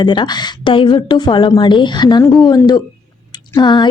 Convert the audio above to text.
ಇದ್ದೀರಾ, ದಯವಿಟ್ಟು ಫಾಲೋ ಮಾಡಿ. ನನಗೂ ಒಂದು.